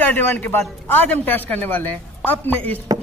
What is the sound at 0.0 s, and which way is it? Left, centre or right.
A man's voice, left.